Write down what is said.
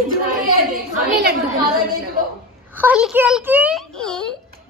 अपने लड्डू को हल्की हल्की।